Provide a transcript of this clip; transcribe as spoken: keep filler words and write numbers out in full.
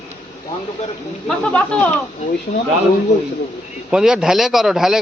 বসো বসো। ওই সময় তো জঙ্গল ছিল। কোন দিকে ঢালে করো, ঢালে।